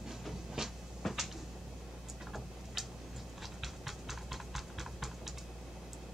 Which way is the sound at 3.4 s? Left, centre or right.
Centre.